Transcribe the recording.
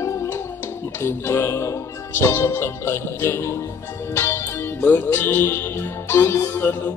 Tìm vào trong tầm tay nhau, mơ chi bước xa.